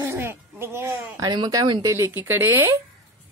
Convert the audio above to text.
आणि मग काय म्हणते लेकीकडे?